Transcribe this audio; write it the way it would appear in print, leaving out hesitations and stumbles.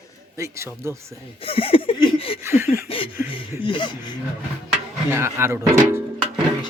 এই শব্দ হচ্ছে। আর ওঠো।